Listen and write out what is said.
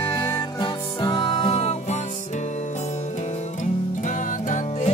Salvação, nada.